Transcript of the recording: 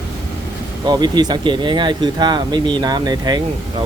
ก็วิธีสังเกตง่ายๆ คือถ้าไม่มีน้ำในแท้งเรา